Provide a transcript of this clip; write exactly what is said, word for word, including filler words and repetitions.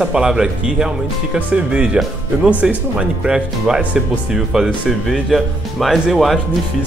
Palavra aqui realmente fica cerveja. Eu não sei se no Minecraft vai ser possível fazer cerveja, mas eu acho difícil.